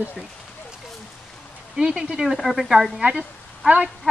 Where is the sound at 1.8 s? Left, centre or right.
Centre.